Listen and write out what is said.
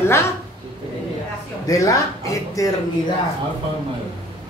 La eternidad. Alfa Omega.